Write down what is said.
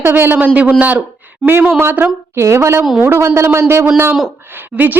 వేల మంది ఉన్నారు. మేము మాత్రం కేవలం 300 మందే ఉన్నాము. విజయ.